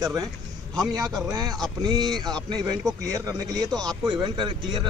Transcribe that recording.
कर रहे हैं, हम यहाँ कर रहे हैं अपने इवेंट को क्लियर करने के लिए। तो आपको इवेंट क्लियर।